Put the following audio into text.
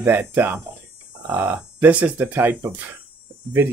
That this is the type of video.